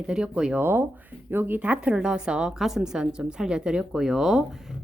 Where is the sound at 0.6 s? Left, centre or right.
Right; by 2.5 s centre.